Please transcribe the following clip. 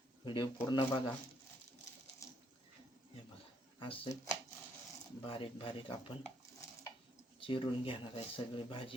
Video पूर्ण बघा. हे बघा, असं बारीक बारीक आपण चिरून घेणार आहे सगळी भाजी.